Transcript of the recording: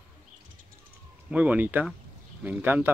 Muy bonita, me encanta.